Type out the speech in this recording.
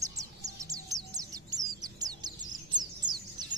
(no speech)